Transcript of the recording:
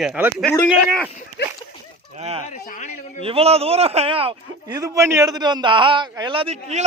அட கூடுங்க. இவ்வளவு தூரம் இது பண்ணி எடுத்துட்டு வந்தா எல்லாத்தையும் கீழே.